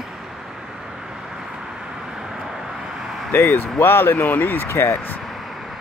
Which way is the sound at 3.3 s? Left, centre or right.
Left.